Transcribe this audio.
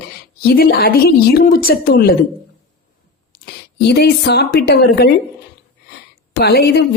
இதில் அதிக இரும்பு சத்து உள்ளது. இதை சாப்பிட்டவர்கள் பழையது.